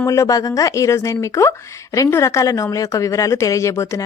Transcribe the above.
నోముల్లో భాగంగా ఈరోజు నేను మీకు రెండు రకాల నోముల యొక్క వివరాలు తెలియజేయబోతున్నాను.